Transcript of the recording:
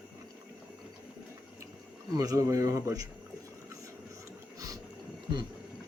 Можливо, я його бачу.